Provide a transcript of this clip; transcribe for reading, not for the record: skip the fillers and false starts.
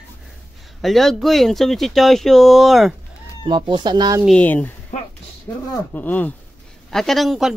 Alagoy, unsa man si Cheshire? Mapusa namin. Oo. Ah, kanang kwan.